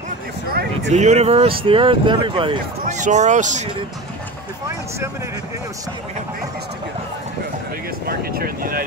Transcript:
The universe, the earth, everybody. Soros. If I inseminated AOC and we had babies together. Biggest market share in the United